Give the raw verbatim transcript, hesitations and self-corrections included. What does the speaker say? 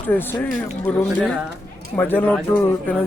వచ్చేసి బురుండి మధ్యలో.